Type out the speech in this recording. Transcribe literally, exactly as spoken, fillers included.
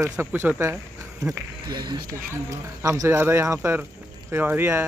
सब कुछ होता है। हमसे ज़्यादा यहाँ पर कोई और ही आया।